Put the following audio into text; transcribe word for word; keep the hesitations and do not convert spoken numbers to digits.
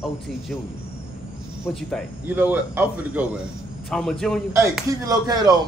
O T Junior What you think? You know what? I'm finna go, man. Toma Junior Hey, keep your locator on.